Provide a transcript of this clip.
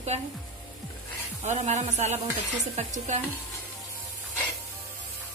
है और हमारा मसाला बहुत अच्छे से पक चुका है।